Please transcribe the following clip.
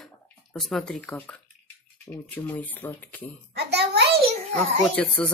Посмотри, как. Ути мои сладкие. А давай их охотятся за.